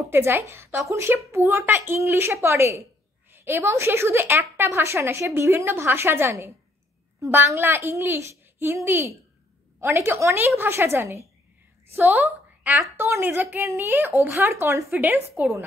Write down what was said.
পড়তে যায় তখন সে পুরোটা ইংলিশে পড়ে এবং সে শুধু একটা ভাষা না, সে বিভিন্ন ভাষা জানে, বাংলা, ইংলিশ, হিন্দি, অনেকে অনেক ভাষা জানে। সো এত নিজেকে নিয়ে ওভার কনফিডেন্স করো না।